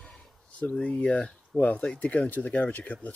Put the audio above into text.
So the well, they did go into the garage a couple of